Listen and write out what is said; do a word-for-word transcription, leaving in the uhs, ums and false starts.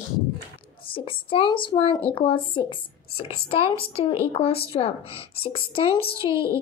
six times one equals six. six times two equals twelve. six times three.